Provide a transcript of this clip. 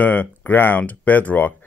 Ground, bedrock.